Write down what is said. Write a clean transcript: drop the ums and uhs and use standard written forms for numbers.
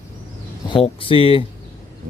64